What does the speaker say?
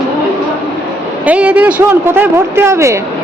এই এদিকে শোন, কোথায় ভর্তি হবে?